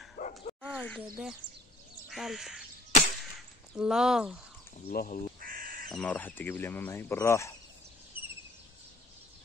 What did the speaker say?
آه جايباها. يلا. الله الله الله. اما راحت تجيب اليمامة اهي بالراحة.